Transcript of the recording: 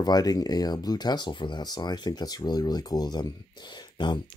Providing a blue tassel for that. So I think that's really, really cool of them. Now,